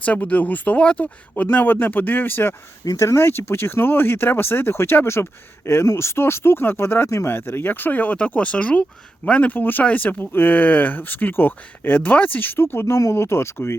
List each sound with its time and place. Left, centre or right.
0.0 s speech: left
3.0 s speech: left
9.5 s speech: left
12.4 s speech: left
12.8 s speech: left